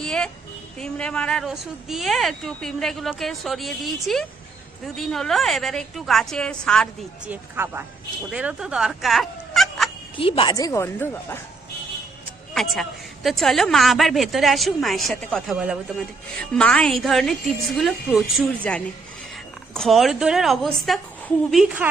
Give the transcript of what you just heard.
দিয়ে পিঁমড়ে মারার ওষুধ দিয়ে একটু পিঁমড়েগুলোকে সরিয়ে দিয়েছি, দুদিন হলো। এবারে একটু গাছে সার দিচ্ছি, খাবার ওদেরও তো দরকার। কি বাজে গন্ধ বাবা। আচ্ছা তো চলো মা আবার ভেতরে আসুক, মায়ের সাথে কথা বলাবো তোমাদের। মা এই ধরনের টিপসগুলো প্রচুর জানে। ঘর দোরের অবস্থা খুবই খারাপ।